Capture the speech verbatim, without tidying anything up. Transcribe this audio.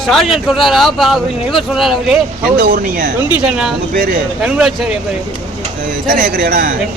ஸ்டாலின் சொல்றாரா, இவர் சொல்றாரா அவரு? எந்த ஊர் நீங்க? தொண்டி சார். உங்க பேரு? தனுராஜ் சார் என் பேரு. அஹ் எத்தனை ஏக்கர் இடம்? ரெண்டு.